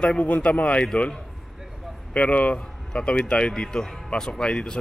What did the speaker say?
Tayo pupunta, mga idol. Pero tatawid tayo dito. Pasok tayo dito sa